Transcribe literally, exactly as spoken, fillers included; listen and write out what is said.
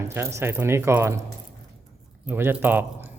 จะใส่ตรงนี้ก่อน หรือว่าจะตอก